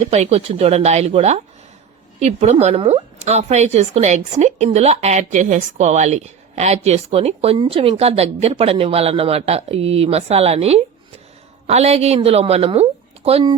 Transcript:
పైకి వచ్చింది చూడండి ఆయిల్ కూడా. ఇప్పుడు మనము ఆ ఫ్రై చేసుకున్న ఎగ్స్ని ఇందులో యాడ్ చేసేసుకోవాలి. యాడ్ చేసుకొని కొంచెం ఇంకా దగ్గర పడనివ్వాలన్నమాట ఈ మసాలాని. అలాగే ఇందులో మనము కొంచెం